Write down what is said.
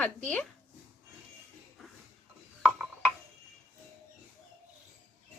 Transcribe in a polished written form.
হাত দিয়ে।